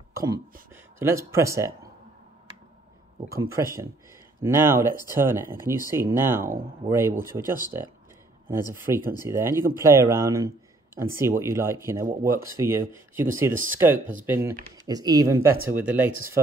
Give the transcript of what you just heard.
Comp. So let's press it, or compression. Now let's turn it, and can you see now we're able to adjust it? And there's a frequency there, and you can play around and see what you like, you know, what works for you. As you can see, the scope is even better with the latest.